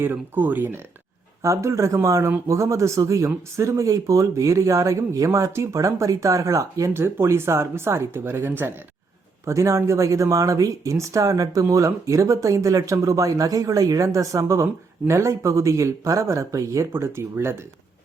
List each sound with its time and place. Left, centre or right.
0.0 s speech: right
1.4 s speech: right
16.9 s speech: right